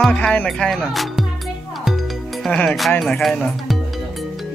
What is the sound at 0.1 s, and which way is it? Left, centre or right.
Speech, centre.